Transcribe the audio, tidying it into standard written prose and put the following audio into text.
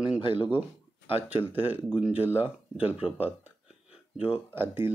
morning भाई लोगों, आज चलते हैं गुंजेला जलप्रपात जो